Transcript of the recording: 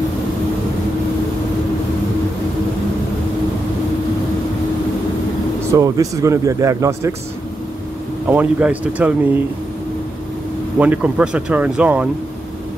So this is going to be a diagnostics. I want you guys to tell me when the compressor turns on,